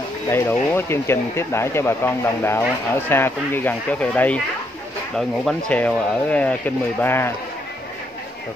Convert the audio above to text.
Đầy đủ chương trình tiếp đãi cho bà con đồng đạo ở xa cũng như gần trở về đây. Đội ngũ bánh xèo ở kênh 13.